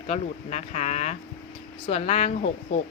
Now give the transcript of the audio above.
ก็หลุดนะคะ ส่วนล่าง 66